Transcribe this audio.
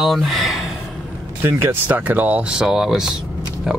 Didn't get stuck at all, so that was